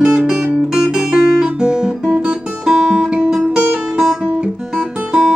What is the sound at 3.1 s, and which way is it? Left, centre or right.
Guitar, centre.